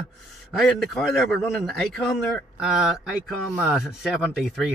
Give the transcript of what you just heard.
In the car there, we're running ICOM there, ICOM 73.